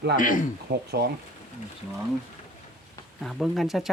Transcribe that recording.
ล่าง 62 สอง เบิ่งกันชัดๆ